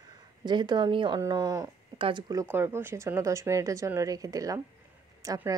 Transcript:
যেহেতু আমি অন্য কাজগুলো করব সেজন্য 10 মিনিটের জন্য রেখে দিলাম। আপনারা